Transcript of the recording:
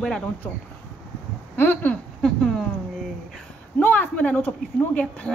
Whether I don't chop. No ask me whether I don't chop. If you don't get plan.